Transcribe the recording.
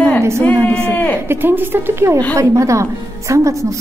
なんです、そうなんです。で、展示した時はやっぱりまだ3月の